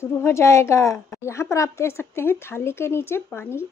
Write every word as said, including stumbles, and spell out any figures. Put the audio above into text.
शुरू हो जाएगा। यहाँ पर आप देख सकते हैं थाली के नीचे पानी।